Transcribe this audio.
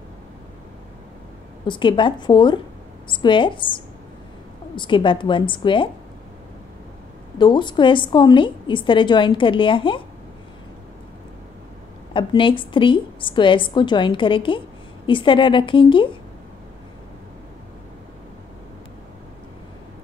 उसके बाद 4 स्क्वायर्स, उसके बाद 1 स्क्वायर। 2 स्क्वायर्स को हमने इस तरह ज्वाइन कर लिया है। अब नेक्स्ट 3 स्क्वायर्स को ज्वाइन करेंगे, इस तरह रखेंगे।